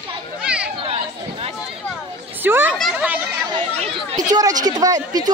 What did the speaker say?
Все? Пятерочки твои.